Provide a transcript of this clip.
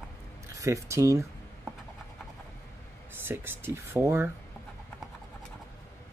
15, 64.